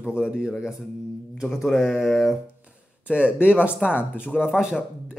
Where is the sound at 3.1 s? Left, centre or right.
Right.